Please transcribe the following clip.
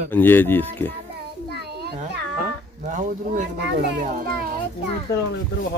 ये जी इसके। मैं उधर एक दो जोड़ा लिया। उधर।